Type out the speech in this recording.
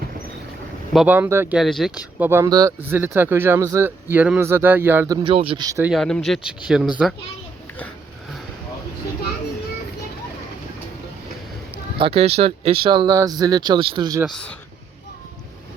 Babam da gelecek. Babam da zili takacağımızı yanımıza da yardımcı olacak işte. Yardımcı edecek yanımızda. Arkadaşlar inşallah zili çalıştıracağız.